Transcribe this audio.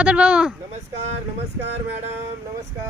भाऊ. नमस्कार, नमस्कार मॅडम, नमस्कार.